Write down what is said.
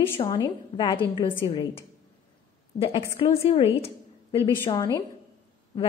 Shown in VAT inclusive rate. The exclusive rate will be shown in